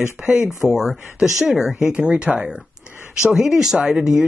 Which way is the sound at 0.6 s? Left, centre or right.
Centre.